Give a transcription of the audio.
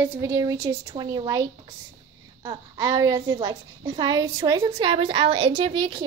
This video reaches 20 likes, I already have 3 likes. If I reach 20 subscribers, I will interview.